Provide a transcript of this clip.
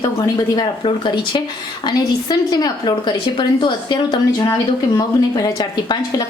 તો ઘણી બધી વાર અપલોડ કરી છે અને રિસન્ટલી મેં અપલોડ કરી છે, પરંતુ અત્યારે હું તમને જણાવી દઉં કે મગને પહેલાં 4થી 5 કલાક.